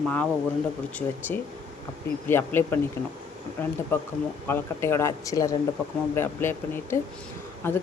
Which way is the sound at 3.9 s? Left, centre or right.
Centre.